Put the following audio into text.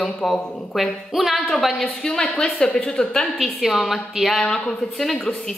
Un po' ovunque. Un altro bagno schiuma, e questo è piaciuto tantissimo a Mattia, è una confezione grossissima.